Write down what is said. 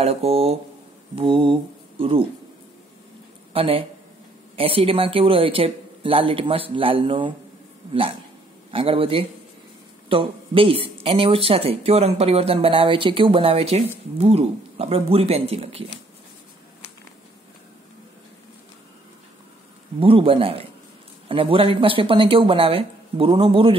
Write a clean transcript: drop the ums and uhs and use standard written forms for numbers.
બાળકો? ભૂરું. અને એસિડમાં કેવું રહે છે? લાલ લિટમસ, લાલનું લાલ. આગળ વધીએ તો બેઝ NaOH સાથે કયો રંગ પરિવર્તન બનાવે છે? કેવું બનાવે છે? ભૂરું. આપણે ભૂરી પેનથી લખીએ, ભૂરું બનાવે. અને ભૂરા લિટમસ પેપરને કેવું બનાવે? ભૂરુનું ભૂરું જ.